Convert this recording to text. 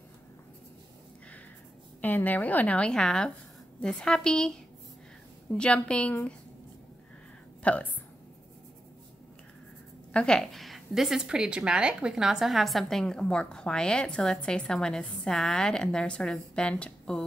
And there we go. Now we have this happy jumping pose. Okay, this is pretty dramatic. We can also have something more quiet. So let's say someone is sad and they're sort of bent over.